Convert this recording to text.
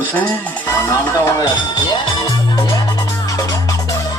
হ্যাঁ। আমার নামটা মনে রাখিস।